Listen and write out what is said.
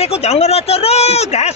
ढङ्ग रहेछ र घाँस।